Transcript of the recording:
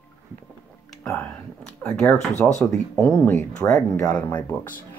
Garyx was also the only dragon god in my books.